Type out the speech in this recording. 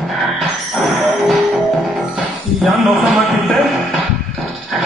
Ja, noch einmal bitte.